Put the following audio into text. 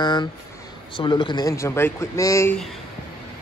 So we'll look in the engine bay quickly.